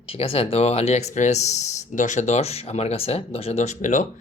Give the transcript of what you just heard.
ঠিক আছে, তো আলি এক্সপ্রেস 10-এ 10, আমার কাছে 10-এ 10 পেলো।